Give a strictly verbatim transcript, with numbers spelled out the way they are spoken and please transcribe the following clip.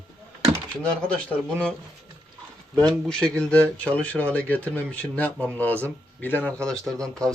Şimdi arkadaşlar, bunu ben bu şekilde çalışır hale getirmem için ne yapmam lazım? Bilen arkadaşlardan tavsiye.